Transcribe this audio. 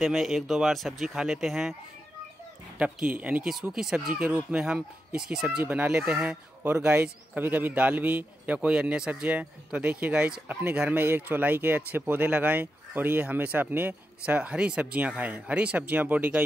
में एक दो बार सब्जी खा लेते हैं, टपकी यानी कि सूखी सब्जी के रूप में हम इसकी सब्जी बना लेते हैं। और गाइज कभी-कभी दाल भी या कोई अन्य सब्जी है। तो देखिए गाइज, अपने घर में एक चौलाई के अच्छे पौधे लगाएं और ये हमेशा अपने हरी सब्जियां खाएं। हरी सब्जियां बॉडी का।